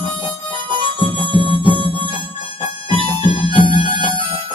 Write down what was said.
(no speech)